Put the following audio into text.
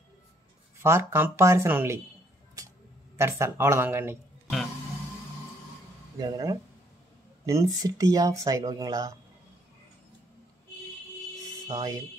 For comparison only, that's all. அவ்வளோதாங்க இன்னைக்கு. இது வந்து density of soil, ஓகேங்களா? சாயில்.